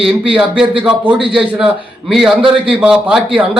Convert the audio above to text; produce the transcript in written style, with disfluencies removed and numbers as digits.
MP అభ్యర్థిగా పోటీ చేసిన మీ అందరికీ మా పార్టీ అండ.